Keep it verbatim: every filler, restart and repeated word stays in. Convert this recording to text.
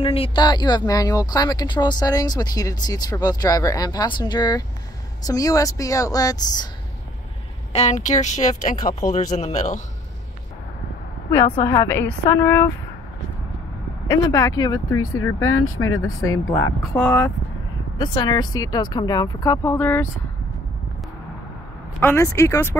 Underneath that, you have manual climate control settings with heated seats for both driver and passenger, some U S B outlets, and gear shift and cup holders in the middle. We also have a sunroof. In the back, you have a three-seater bench made of the same black cloth. The center seat does come down for cup holders. On this EcoSport